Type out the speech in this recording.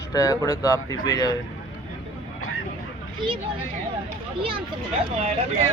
টাকা করে গাবদি পেয়ে যাবে। কি আনতে?